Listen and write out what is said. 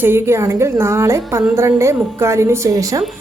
ചെയ്യുകയാണെങ്കിൽ നാളെ 12:45 ശേഷം.